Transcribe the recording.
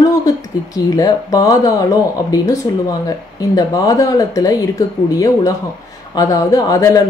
பூலோகத்துக்கு கீழே பாதாளம் அப்படின்னு சொல்லுவாங்க. இந்த பாதாளத்தில் இருக்கக்கூடிய உலகம், அதாவது அதல